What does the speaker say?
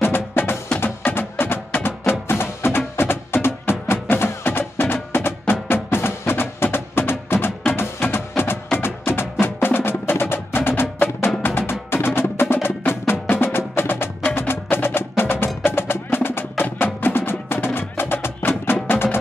(no speech)